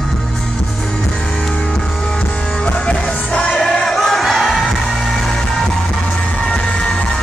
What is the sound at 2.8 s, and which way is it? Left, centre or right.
Music, left.